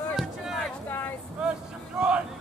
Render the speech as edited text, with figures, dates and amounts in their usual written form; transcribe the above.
Guys.